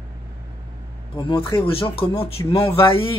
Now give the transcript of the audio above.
Pour montrer aux gens comment tu m'envahis.